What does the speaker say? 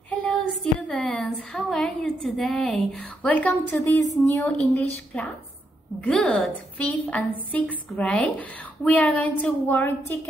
Hello students, how are you today? Welcome to this new English class. Good, 5th and 6th grade. We are going to work together.